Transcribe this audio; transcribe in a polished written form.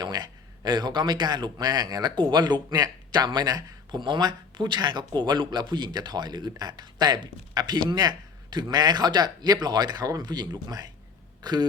ไงเออเขาก็ไม่กล้าลุกมากไงแล้วกลัวว่าลุกเนี่ยจำไว้นะ ผมมองว่าผู้ชายเขากลัวว่าลุกแล้วผู้หญิงจะถอยหรืออึดอัด แต่อพิงค์เนี่ยถึงแม้เขาจะเรียบร้อยแต่เขาก็เป็นผู้หญิงลุกใหม่ คือ